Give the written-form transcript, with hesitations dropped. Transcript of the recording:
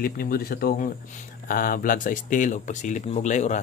Nimo diri sa tong vlog sa steel o pagsilip nimo layo ra.